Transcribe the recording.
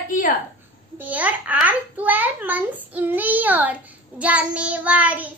Year. There are 12 months in the year. January.